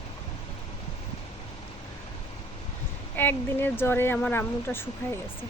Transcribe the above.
একদিনের জ্বরে আমার আম্মুটা শুকায় গেছে।